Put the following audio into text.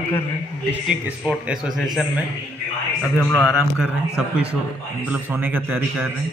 कर रहे हैं district sport association में। अभी हम लोग आराम कर रहे हैं, सब कोई मतलब सोने का तैयारी कर रहे हैं।